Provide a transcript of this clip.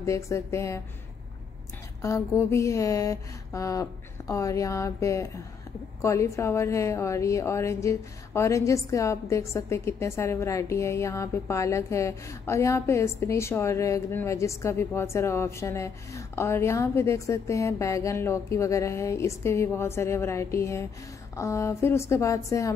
देख सकते हैं गोभी है और यहाँ पे कॉलीफ्लावर है और ये ऑरेंजेस के आप देख सकते हैं कितने सारे वैरायटी है। यहाँ पे पालक है और यहाँ पे स्पिनिच और ग्रीन वेजेस का भी बहुत सारा ऑप्शन है। और यहाँ पे देख सकते हैं बैगन, लौकी वगैरह है, इसके भी बहुत सारे वैरायटी है। फिर उसके बाद से हम।